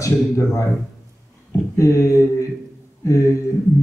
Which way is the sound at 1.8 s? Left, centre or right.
Left.